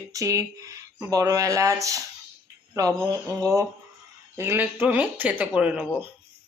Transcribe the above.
বড় এলাচ, লবঙ্গ, এগুলো একটু আমি থেতো করে নেব।